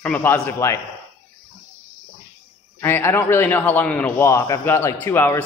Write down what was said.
from a positive light. I don't really know how long I'm going to walk. I've got like 2 hours.